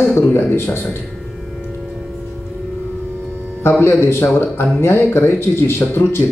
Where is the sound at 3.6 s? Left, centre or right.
Left.